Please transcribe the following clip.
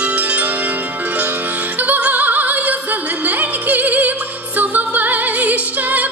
В гаю зелененьким соловей.